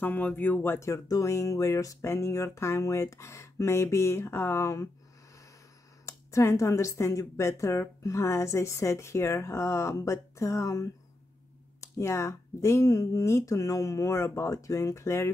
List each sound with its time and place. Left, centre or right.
0.0 s speech: left
0.7 s speech: left
6.0 s speech: left